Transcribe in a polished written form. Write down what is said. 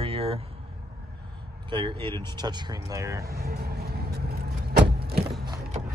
Got your 8-inch touchscreen there.